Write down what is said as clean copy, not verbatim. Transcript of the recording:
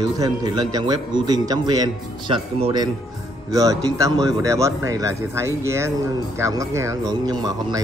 Hiểu thêm thì lên trang web gutin.vn search cái model G980 và Airbus này là sẽ thấy giá cao ngất ngang ngưỡng, nhưng mà hôm nay.